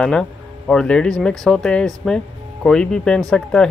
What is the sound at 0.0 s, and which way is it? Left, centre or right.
Speech, centre.